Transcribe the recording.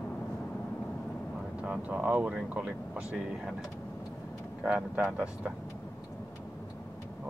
Laitetaan tuo aurinkolippa siihen. Käännytään tästä.